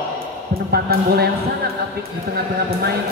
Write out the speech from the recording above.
Penempatan bola yang sangat apik di tengah-tengah pemain.